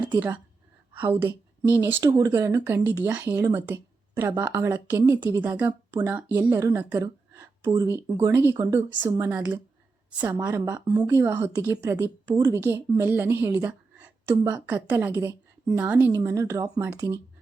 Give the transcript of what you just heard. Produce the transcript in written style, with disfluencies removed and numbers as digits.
ಮಾಡ್ತೀರಾ? ಹೌದೇ, ನೀನೆಷ್ಟು ಹುಡುಗರನ್ನು ಕಂಡಿದೀಯಾ ಹೇಳು ಮತ್ತೆ. ಪ್ರಭಾ ಅವಳ ಕೆನ್ನೆ ತಿವಿದಾಗ ಪುನಃ ಎಲ್ಲರೂ ನಕ್ಕರು. ಪೂರ್ವಿ ಗೊಣಗಿಕೊಂಡು ಸುಮ್ಮನಾದ್ಲು. ಸಮಾರಂಭ ಮುಗಿಯುವ ಹೊತ್ತಿಗೆ ಪ್ರದೀಪ್ ಪೂರ್ವಿಗೆ ಮೆಲ್ಲನೆ ಹೇಳಿದ, ತುಂಬ ಕತ್ತಲಾಗಿದೆ, ನಾನೇ ನಿಮ್ಮನ್ನು ಡ್ರಾಪ್ ಮಾಡ್ತೀನಿ.